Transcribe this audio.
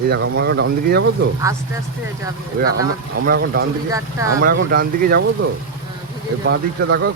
এই দেখো, আমরা এখন ডান দিকে যাবো তো। আস্তে আস্তে যাবে। ওই আমরা এখন ডান দিকে, আমরা এখন ডান দিকে যাবো তো। এই বাঁ দিকটা দেখো।